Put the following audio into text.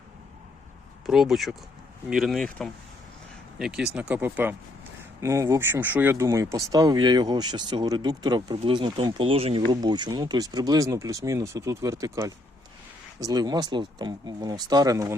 Пробочок мірних там, якісь на КПП. Ну, в общем, що я думаю, поставив я його ще з цього редуктора приблизно в тому положенні в робочому. Ну, тобто приблизно плюс-мінус отут вертикаль. Злив масло, там воно старе, але воно.